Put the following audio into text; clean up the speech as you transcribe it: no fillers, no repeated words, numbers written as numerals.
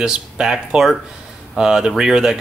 This back part, the rear that